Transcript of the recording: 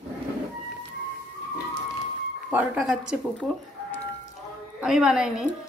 পরোটা খাচ্ছে পুপু, আমি বানাইনি।